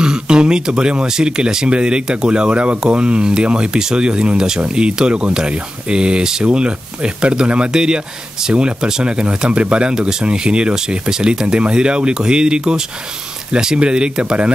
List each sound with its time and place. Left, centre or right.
0.0 s speech: centre